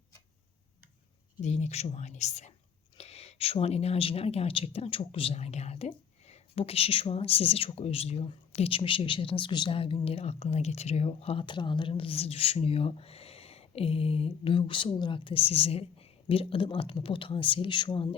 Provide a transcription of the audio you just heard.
Değnek şövalyesi. Şu an enerjiler gerçekten çok güzel geldi. Bu kişi şu an sizi çok özlüyor. Geçmişte yaşadığınız güzel günleri aklına getiriyor. Hatıralarınızı düşünüyor. Duygusal olarak da size bir adım atma potansiyeli şu an.